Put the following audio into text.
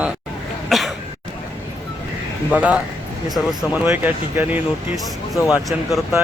बघा, हे सर्व समन्वयक या ठिकाणी नोटीसचं वाचन करताय.